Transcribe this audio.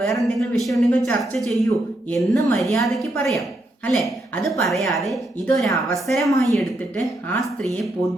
വേറെ എന്തെങ്കിലും വിഷയം ഉണ്ടെങ്കിൽ ചർച്ച ചെയ്യൂ എന്ന് മര്യാദയ്ക്ക് പറയാം, അല്ലെ? അത് പറയാതെ ഇതൊരവസരമായി എടുത്തിട്ട് ആ സ്ത്രീയെ പൊതു